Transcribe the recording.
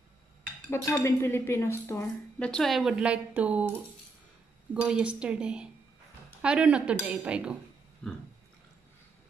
But have in Filipino store. That's why I would like to go yesterday. I don't know today if I go.